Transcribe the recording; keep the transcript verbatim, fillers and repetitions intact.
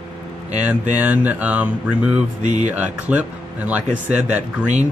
And then um, remove the uh, clip. And like I said, that green